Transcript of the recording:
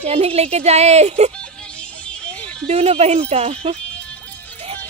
यानी लेके जाए दोनों बहन का।